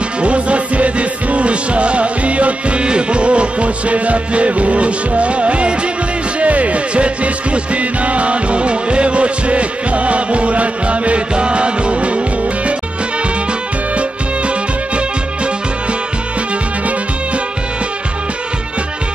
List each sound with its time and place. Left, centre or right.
0.2 s music: right